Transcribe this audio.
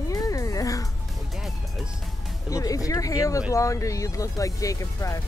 No. Well, yeah, it does. It looks weird to begin with. If your hair was longer, you'd look like Jacob Frey.